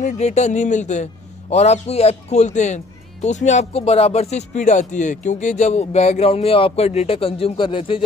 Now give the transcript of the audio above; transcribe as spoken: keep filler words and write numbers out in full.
Data नहीं मिलते हैं और आप कोई ऐप खोलते हैं तो उसमें आपको बराबर से स्पीड आती है, क्योंकि जब बैकग्राउंड में आपका डेटा कंज्यूम कर रहे थे।